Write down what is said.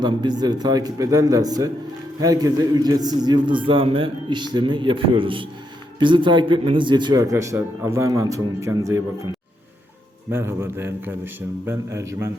Bizleri takip ederlerse herkese ücretsiz yıldızname işlemi yapıyoruz. Bizi takip etmeniz yetiyor arkadaşlar. Allah'a emanet olun. Kendinize iyi bakın. Merhaba değerli kardeşlerim. Ben Ercüment.